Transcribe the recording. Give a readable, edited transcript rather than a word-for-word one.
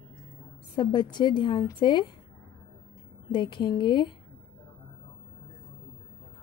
सब बच्चे ध्यान से देखेंगे।